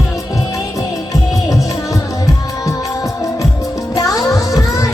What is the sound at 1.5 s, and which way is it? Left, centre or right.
Music, left.